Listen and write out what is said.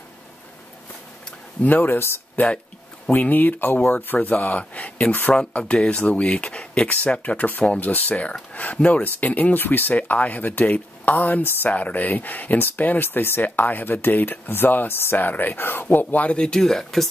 Notice that we need a word for the in front of days of the week, except after forms of ser. Notice, in English we say, I have a date on Saturday. In Spanish they say, I have a date the Saturday. Well, why do they do that? Because